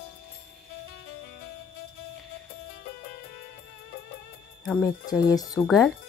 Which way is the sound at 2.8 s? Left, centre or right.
Left.